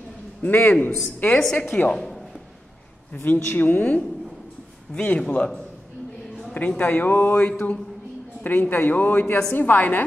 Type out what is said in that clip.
Menos esse aqui, ó, 21,38, 38 e assim vai, né?